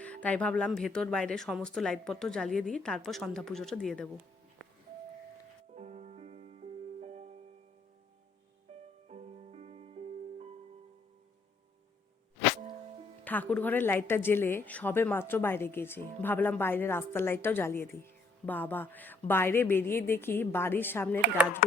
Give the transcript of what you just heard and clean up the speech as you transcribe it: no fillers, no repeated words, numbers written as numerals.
তাই ভাবলাম ভেতর বাইরে সমস্ত লাইটপত্র জ্বালিয়ে দিই, তারপর সন্ধ্যা পুজোটা দিয়ে দেবো। ঠাকুর ঘরের লাইটটা জ্বেলে সবে মাত্র বাইরে গেছি, ভাবলাম বাইরে রাস্তার লাইটটাও জ্বালিয়ে দিই। বাবা, বাইরে বেরিয়ে দেখি বাড়ির সামনের গাছগুলো।